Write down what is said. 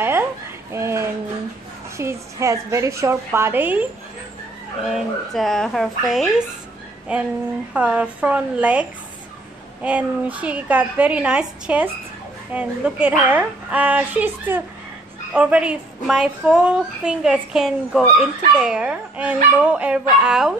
And she has very short body, and her face and her front legs, and she got very nice chest. And look at her, she's still already, my four fingers can go into there and no elbow out.